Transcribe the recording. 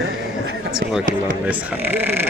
تبارك الله، الله يسخر.